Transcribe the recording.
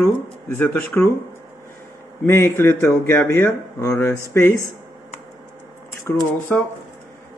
Zeta screw. Make little gap here or a space. Screw also.